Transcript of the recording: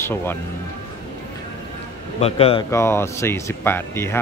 ส่วน เบอร์เกอร์ก็ 48 ดีฮะ